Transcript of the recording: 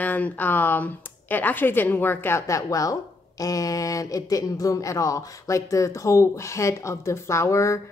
And it actually didn't work out that well, and it didn't bloom at all. Like the whole head of the flower